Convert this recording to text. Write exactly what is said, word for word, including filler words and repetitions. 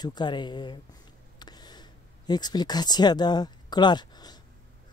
Știu care e explicația, dar clar.